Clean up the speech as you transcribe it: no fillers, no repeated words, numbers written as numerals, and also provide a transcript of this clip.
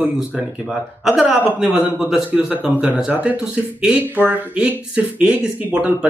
Use करने के बाद अगर आप अपने वजन को 10 किलो से कम करना चाहते हैं तो सिर्फ एक प्रोडक्ट, सिर्फ एक इसकी बोतल।